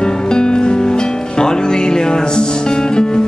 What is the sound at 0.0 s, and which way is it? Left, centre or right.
Music, left.